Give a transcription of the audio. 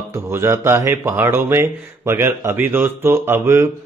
हो जाता है पहाड़ों में। मगर अभी दोस्तों अब।